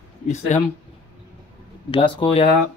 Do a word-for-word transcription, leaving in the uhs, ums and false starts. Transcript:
इससे हम ग्लास को या।